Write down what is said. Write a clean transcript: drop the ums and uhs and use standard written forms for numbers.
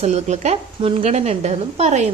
ൾക്ക് മുൻഗണന ഉണ്ടെന്നും പറയുന്നു.